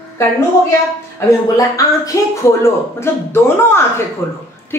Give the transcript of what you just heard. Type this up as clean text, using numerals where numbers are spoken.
कन्नु हो गया। अभी हम बोला आंखें खोलो, मतलब दोनों आंखें खोलो, ठीक।